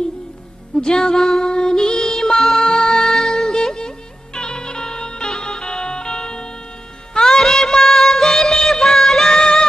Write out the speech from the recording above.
जवानी मांगे, अरे मांगने वाला।